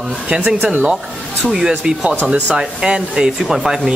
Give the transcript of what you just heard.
Kensington lock, two USB ports on this side, and a 3.5mm.